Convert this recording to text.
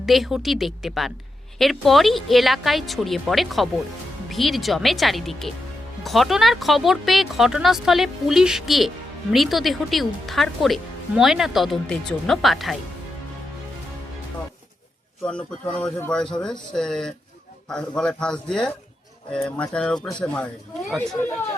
দেহটি দেখতে পান। এরপরই এলাকায় ছড়িয়ে পড়ে খবর, ভিড় জমে চারিদিকে। ঘটনার খবর পেয়ে ঘটনাস্থলে পুলিশ গিয়ে মৃতদেহটি উদ্ধার করে ময়না তদন্তের জন্য পাঠায়। 54-55 বছর বয়স হবে। সে গলায় ফাঁস দিয়ে মাচানের উপরে সে মারা গেছে। আচ্ছা।